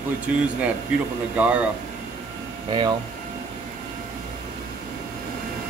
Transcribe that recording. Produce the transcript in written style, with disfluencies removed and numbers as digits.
Blue twos and that beautiful Nagara male.